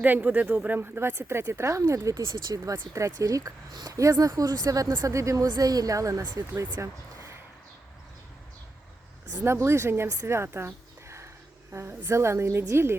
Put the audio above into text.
День буде добрим. 23 травня 2023 рік. Я знаходжуся в етносадибі музеї Лялина Світлиця. З наближенням свята Зеленої неділі.